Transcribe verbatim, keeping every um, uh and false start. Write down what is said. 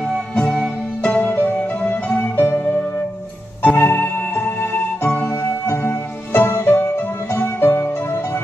(no speech)